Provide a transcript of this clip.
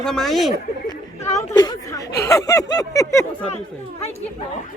ทำไม เอาโทรศัพท์ ให้คลิปเหรอ